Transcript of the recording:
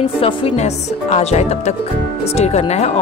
Fluffiness आ जाए तब तक स्टिर करना है।